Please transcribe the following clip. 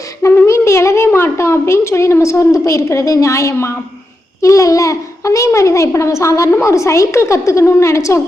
நம்ம மீண்டு எழவே மாட்டோம் அப்படின்னு சொல்லி நம்ம சோர்ந்து போயிருக்கிறது நியாயமா? இல்லைல்ல. அதே மாதிரி தான் இப்போ நம்ம சாதாரணமாக ஒரு சைக்கிள் கற்றுக்கணும்னு நினச்சோம்.